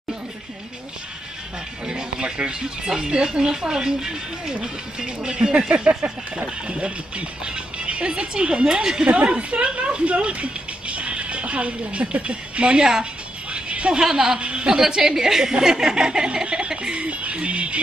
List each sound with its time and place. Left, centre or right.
1.9 s speech: right
9.0 s speech: right
13.5 s a sound: right
13.9 s speech: right
14.4 s a woman's voice: right
14.7 s a woman's voice: right